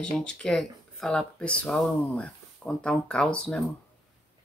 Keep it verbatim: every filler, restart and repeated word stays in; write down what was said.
A gente quer falar pro pessoal, uma, contar um caos, né, amor?